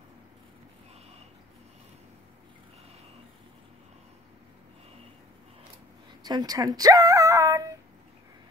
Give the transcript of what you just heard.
Chan, chan, chan.